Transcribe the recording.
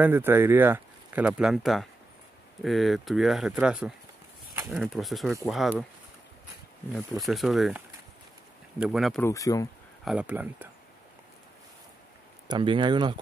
Ende traería que la planta tuviera retraso en el proceso de cuajado, en el proceso de buena producción a la planta. También hay unos